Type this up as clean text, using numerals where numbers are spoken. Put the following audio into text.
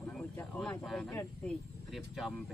អូចាក់មកចាក់ច្រើនពេក រៀបចំ។